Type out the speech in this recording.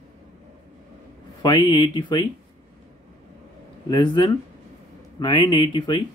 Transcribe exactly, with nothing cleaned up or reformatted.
five eighty five less than nine eighty five.